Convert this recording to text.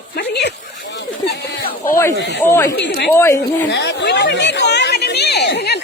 มาทางนี้ โอ้ย โอ้ย โอ้ย อุ้ย มาทางนี้ก่อน มาทางนี้ ทางนั้น